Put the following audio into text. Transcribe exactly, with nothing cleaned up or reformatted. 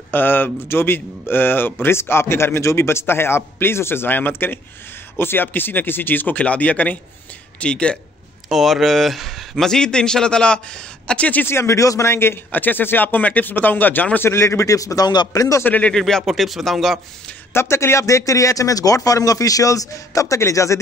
जो भी रिज़्क आपके घर में जो भी बचता है, आप प्लीज़ उसे ज़ाया मत करें, उसे आप किसी न किसी चीज़ को खिला दिया करें, ठीक है। और मज़ीद इंशाअल्लाह ताला अच्छी अच्छी सी हम वीडियोस बनाएंगे, अच्छे अच्छे से आपको मैं टिप्स बताऊंगा, जानवर से रिलेटेड भी टिप्स बताऊंगा, परिंदों से रिलेटेड भी आपको टिप्स बताऊंगा। तब तक के लिए आप देखते रहिए H M H goat farming officials. तब तक के लिए इजाज़त।